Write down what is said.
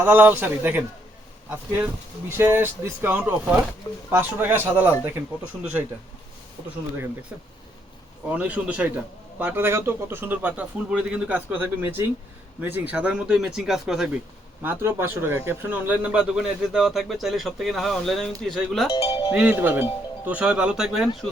সাদা লাল শাড়ি দেখেন, আজকের বিশেষ ডিসকাউন্ট অফার 500 টাকা সাদা লাল। দেখেন কত সুন্দর শাড়িটা, কত সুন্দর দেখেন, দেখছেন অনেক সুন্দর শাড়িটা। পাটা দেখা তো কত সুন্দর পাটা, ফুল বডিতে কিন্তু কাজ করা থাকবে, ম্যাচিং ম্যাচিং সাদার মধ্যে ম্যাচিং কাজ করা থাকবে, মাত্র 500 টাকা। ক্যাপশনে অনলাইন নাম্বার, দোকানে অ্যাড্রেস দেওয়া থাকবে, চাইলে সব থেকে না হয় অনলাইনে কিন্তু এই শাড়িগুলো নিয়ে নিতে পারবেন। তো সবাই ভালো থাকবেন, সুস্থ।